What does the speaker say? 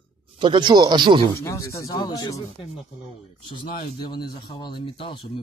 Так а что, а что же вы? Нам сказали, що знають, де вони заховали метал, щоб ми.